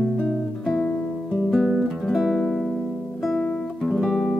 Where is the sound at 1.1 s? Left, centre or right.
Centre.